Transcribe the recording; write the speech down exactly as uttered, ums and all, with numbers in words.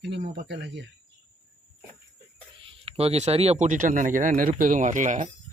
Ini mau pakai lagi ya? Okay, சரியாக பூட்டிட்டேன்னு நினைக்கிறேன். நெருப்பு எதுவும் வரல.